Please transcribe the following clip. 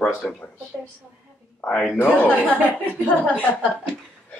Breast implants. But they're so heavy. I know.